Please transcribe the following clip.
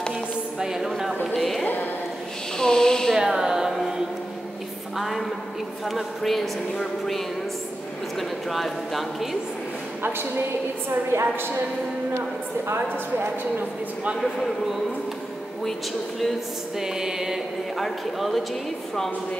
Piece by Alona Rodeh called If I'm a Prince and You're a Prince, Who's Gonna Drive the Donkeys? Actually, it's a reaction, it's the artist's reaction of this wonderful room, which includes the archaeology from the